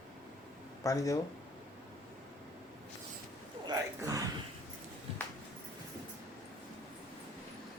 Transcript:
पाणी देऊ.